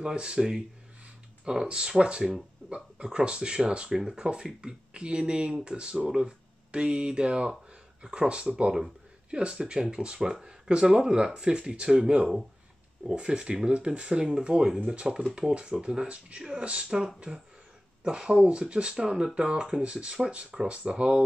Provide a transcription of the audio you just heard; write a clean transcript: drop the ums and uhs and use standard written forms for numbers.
I see sweating across the shower screen, the coffee beginning to sort of bead out across the bottom, just a gentle sweat, because a lot of that 52 mil or 50 mil has been filling the void in the top of the portafilter, and that's just starting to, the holes are just starting to darken as it sweats across the hole.